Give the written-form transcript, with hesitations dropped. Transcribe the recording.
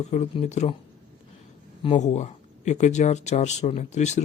ખેડૂત મિત્રો. મહુવા 1430.